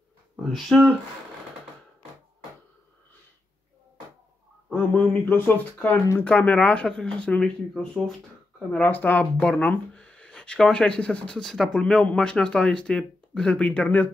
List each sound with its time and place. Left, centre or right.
0.4 s speech: centre
4.6 s speech: centre
8.7 s speech: left